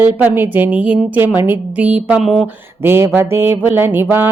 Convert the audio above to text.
కల్పమి జనియించె మణిద్వీపము దేవదేవుల.